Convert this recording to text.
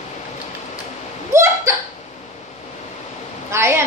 What the? I am.